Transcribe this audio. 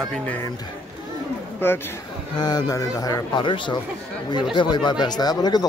Be named, but I'm not into Harry Potter, so we will definitely bypass that. But look at the